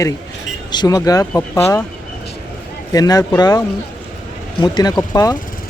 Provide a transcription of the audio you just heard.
Shivamogga, Koppa, NR Pura, Muttinakoppa.